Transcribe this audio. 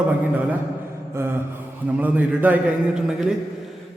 ഭംഗിയുണ്ടാവില്ല. നമ്മളൊന്ന് ഇരുടായി കഴിഞ്ഞിട്ടുണ്ടെങ്കിൽ.